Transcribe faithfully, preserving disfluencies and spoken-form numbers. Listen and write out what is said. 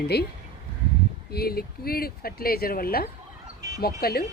అండి. ఈ liquid fertiliser వల్ల మొక్కలు.